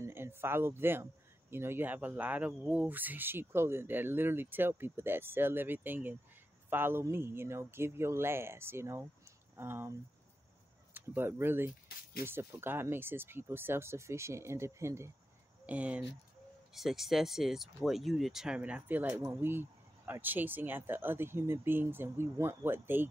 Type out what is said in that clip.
and follow them. You know, you have a lot of wolves in sheep clothing that literally tell people that sell everything and follow me, you know, give your last, you know. But really, God makes his people self-sufficient, independent, and success is what you determine. I feel like when we are chasing after other human beings and we want what they